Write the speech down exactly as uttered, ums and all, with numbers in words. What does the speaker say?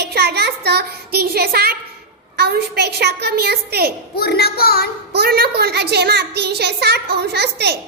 पेक्षा जास्त, तीनशे साठ अंशपेक्षा कमी असते. पूर्ण कोन. पूर्ण कोनाचे माप तीनशे साठ अंश असते.